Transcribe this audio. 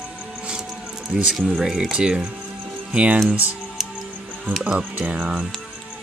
These can move right here too. Hands move up, down.